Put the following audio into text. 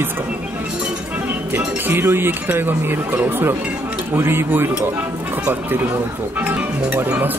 いですか。で、黄色い液体が見えるから、おそらくオリーブオイルがかかっているものと思われます。